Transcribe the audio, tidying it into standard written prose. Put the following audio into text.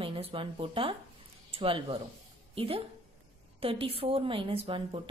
Minus 1 போட்டால் 12 வரும். இது 34 மைனஸ் 1 போட்டால்.